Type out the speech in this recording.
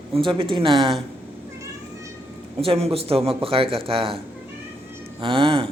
Unsa, Betina? Unsa imong gusto magpakarga ka? Ha?